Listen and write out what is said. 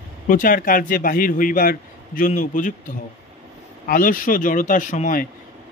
প্রচার কার্যে বাহির হইবার জন্য উপযুক্ত হও। আলস্য জড়তার সময়।